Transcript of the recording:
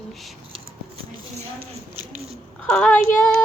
Hayır.